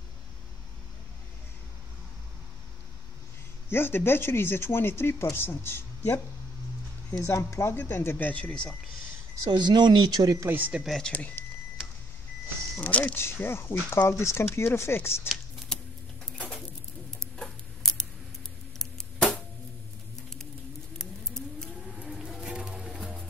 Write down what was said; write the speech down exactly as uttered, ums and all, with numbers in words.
Yeah, the battery is at twenty-three percent. Yep, it's unplugged and the battery is on. So there's no need to replace the battery. All right, yeah, we call this computer fixed.